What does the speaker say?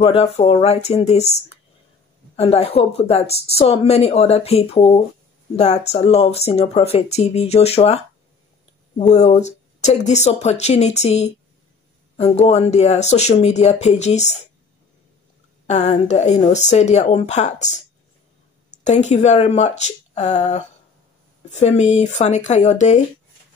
Brother, for writing this. And I hope that so many other people that love Senior Prophet TB Joshua will take this opportunity and go on their social media pages and say their own part. Thank you very much, Femi Fani-Kayode.